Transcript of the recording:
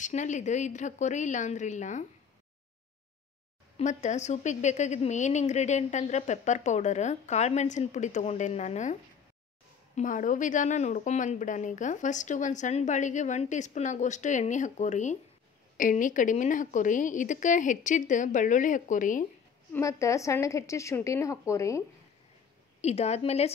Optional ಇದು, ಇದ್ರ ಹಾಕೋರಿ, ಇಲ್ಲ ಅಂದ್ರೆ ಇಲ್ಲ. ಮತ್ತು ಸೂಪಿಗೆ ಬೇಕಾಗಿದ್ದ ಮೇನ್ ಇಂಗ್ರೀಡಿಯೆಂಟ್ ಅಂದ್ರೆ ಪೆಪ್ಪರ್ ಪೌಡರ್, ಕಾಳು ಮೆಣಸಿನ ಪುಡಿ ತೊಗೊಂಡೇನು ನಾನು. ಮಾಡೋ ವಿಧಾನ ನೋಡ್ಕೊಂಬಂದ್ಬಿಡೋಣ ಈಗ. ಫಸ್ಟ್ ಒಂದು ಸಣ್ಣ ಬಾಳಿಗೆ 1 ಟೀ ಸ್ಪೂನ್ ಆಗುವಷ್ಟು ಎಣ್ಣೆ ಹಾಕೋರಿ. ಎಣ್ಣೆ ಕಡಿಮೆನ ಹಾಕೋರಿ. ಇದಕ್ಕೆ ಹೆಚ್ಚಿದ್ದ ಬೆಳ್ಳುಳ್ಳಿ ಹಾಕೋರಿ ಮತ್ತು ಸಣ್ಣಗೆ ಹೆಚ್ಚಿದ ಶುಂಠಿನ ಹಾಕೋರಿ. ಇದಾದಮೇಲೆ.